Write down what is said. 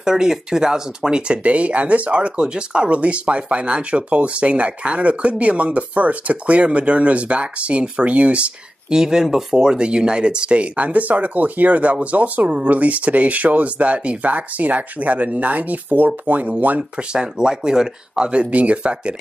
30th, 2020 today, and this article just got released by Financial Post saying that Canada could be among the first to clear Moderna's vaccine for use even before the United States. And this article here that was also released today shows that the vaccine actually had a 94.1% likelihood of it being effective.